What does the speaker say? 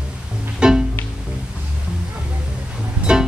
(no speech)